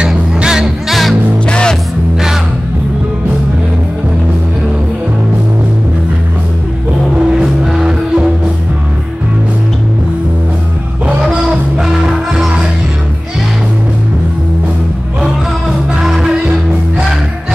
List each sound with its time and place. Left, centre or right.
0.0 s music: centre
0.8 s music: centre
1.5 s music: centre
7.2 s music: centre
12.3 s music: centre
16.0 s music: centre